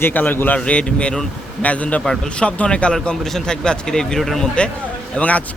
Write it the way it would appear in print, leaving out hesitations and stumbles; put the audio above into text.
যে কালারগুলো red, maroon, magenta, purple, সব ধরনের কালার কম্বিনেশন থাকবে আজকের এই ভিডিওটার মধ্যে। এবং আজ